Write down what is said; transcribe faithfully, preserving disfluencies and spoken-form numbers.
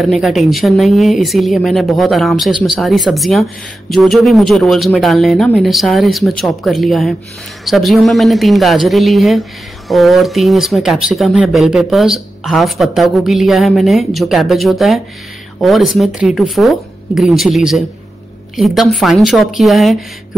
करने का टेंशन नहीं है, इसीलिए मैंने बहुत आराम से इसमें सारी सब्जियां जो जो भी मुझे रोल्स में डालने हैं ना, मैंने सारे इसमें चॉप कर लिया है। सब्जियों में मैंने तीन गाजरें ली है और तीन इसमें कैप्सिकम है, bell peppers, half पत्ता गोभी लिया है मैंने जो कैबेज होता है, और इसमें three to four green chillies है। एकदम फाइन चॉप किया है।